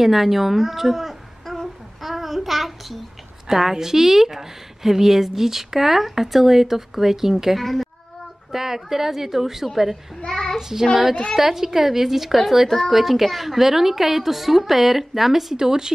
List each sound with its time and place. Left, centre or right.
0.0 s a woman's voice: centre
1.5 s child singing: centre
3.4 s a woman's voice: centre
7.5 s a woman's voice: centre
8.5 s a woman's voice: centre
10.2 s child singing: left
11.3 s a woman's voice: centre
15.5 s speech: right